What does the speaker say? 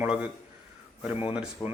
മുളക് ഒരു 3 ടീസ്പൂൺ.